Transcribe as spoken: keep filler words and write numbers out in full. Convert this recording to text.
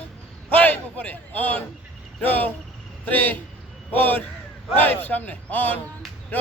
Five উপরে। One two three four five, সামনে। One.